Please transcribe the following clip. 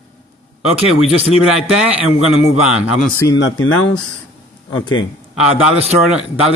Okay, we just leave it like that, and we're gonna move on. I don't see nothing else. Okay, dollar store.